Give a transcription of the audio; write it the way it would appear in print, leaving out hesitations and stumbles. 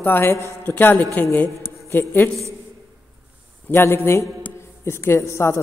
है तो क्या लिखेंगे कि इट्स, या लिख दें इसके साथ।